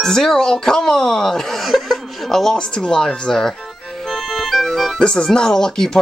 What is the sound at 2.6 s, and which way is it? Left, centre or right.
Speech, centre.